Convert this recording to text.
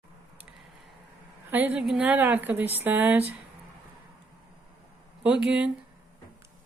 Hayırlı günler arkadaşlar. Bugün